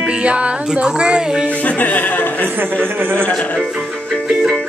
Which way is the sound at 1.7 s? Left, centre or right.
Left.